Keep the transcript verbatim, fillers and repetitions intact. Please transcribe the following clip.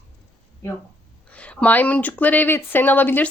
Yok. Maymuncukları evet sen alabilirsin.